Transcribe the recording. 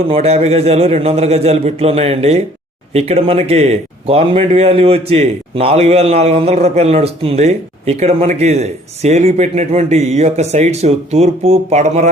150 గజాలు, 200 గజాలు బిట్లు ఉన్నాయండి. ఇక్కడ మనకి గవర్నమెంట్ వాల్యూ వచ్చి 4,400 రూపాయలు నడుస్తుంది. ఇక్కడ మనకి సేలుకి పెట్టినటువంటి ఈ యొక్క సైట్స్ తూర్పు, పడమర.